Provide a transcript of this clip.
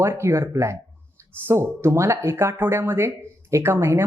Work your plan. So तुम्हाला एका आठवड्यामध्ये, एका महिन्यामध्ये.